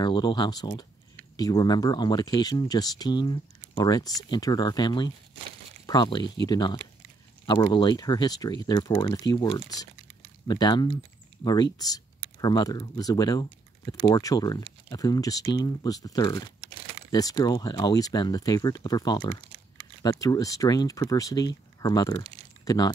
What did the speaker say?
Our little household. Do you remember on what occasion Justine Moritz entered our family? Probably you do not. I will relate her history, therefore, in a few words. Madame Moritz, her mother, was a widow with four children, of whom Justine was the third. This girl had always been the favorite of her father, but through a strange perversity, her mother could not.